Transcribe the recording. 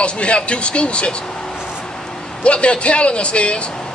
We have two school systems. What they're telling us is